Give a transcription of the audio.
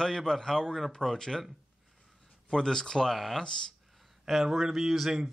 Tell you about how we're going to approach it for this class. And we're going to be using